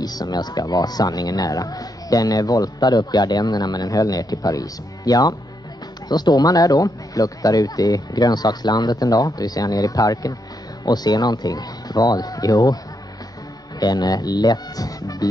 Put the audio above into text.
Som jag ska vara sanningen nära. Den voltade upp i Ardennerna men den höll ner till Paris. Ja, så står man där då, fluktar ut i grönsakslandet en dag, det vill säga ner i parken, och ser någonting. Vad? Jo, en lätt